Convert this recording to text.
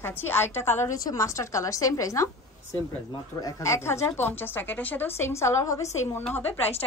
দেখাচ্ছি আরেকটা কালার রয়েছে mustard colour, same price না? সেম প্রাইস, মাত্র 1050 টাকা। এটার সাথেও সেম সালোয়ার হবে, সেম ওড়না হবে, প্রাইসটা।